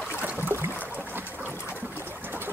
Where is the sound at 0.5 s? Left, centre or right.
Right.